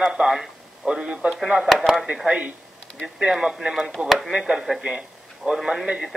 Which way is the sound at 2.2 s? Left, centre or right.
Right.